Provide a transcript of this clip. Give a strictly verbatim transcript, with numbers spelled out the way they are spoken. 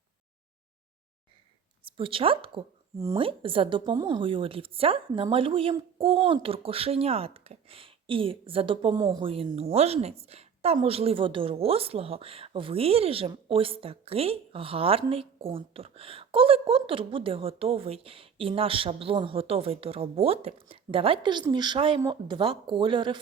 Спочатку ми за допомогою олівця намалюємо контур кошенятки і за допомогою ножниць та, можливо, дорослого виріжемо ось такий гарний контур. Коли контур буде готовий і наш шаблон готовий до роботи, давайте ж змішаємо два кольори.